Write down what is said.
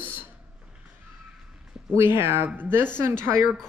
We have this entire